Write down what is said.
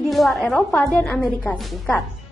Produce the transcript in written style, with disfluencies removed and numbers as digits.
Di luar Eropa dan Amerika Serikat.